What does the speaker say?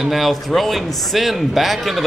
And now throwing Sin back into the